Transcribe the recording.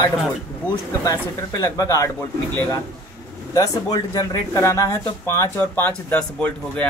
8 volt. Boost capacitor पे लगभग 8 volt निकलेगा। 10 वोल्ट जनरेट कराना है तो 5 और 5 10 वोल्ट हो गया।